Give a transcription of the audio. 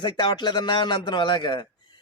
అవట్లేదన్నా అని అంటున్నావు అలాగా.